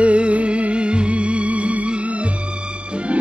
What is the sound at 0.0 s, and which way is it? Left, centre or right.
Music, right.